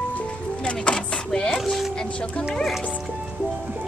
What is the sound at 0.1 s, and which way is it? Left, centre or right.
Music, centre.